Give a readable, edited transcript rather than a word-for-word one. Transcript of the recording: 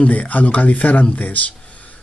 A localizar antes.